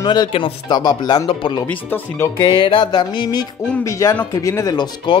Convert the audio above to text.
No era el que nos estaba hablando por lo visto, sino que era The Mimic, un villano que viene de los cómics.